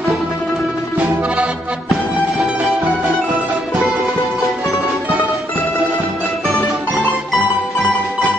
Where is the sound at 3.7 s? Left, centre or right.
Centre.